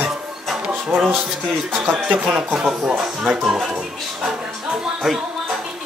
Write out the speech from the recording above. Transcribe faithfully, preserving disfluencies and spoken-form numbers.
スワロフスキー使ってこの価格はないと思っております。はい。